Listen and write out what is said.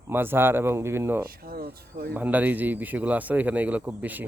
মাজার এবং বিভিন্ন ভান্ডারি যে বিষয়গুলো আছে এখানে এগুলো খুব বেশি।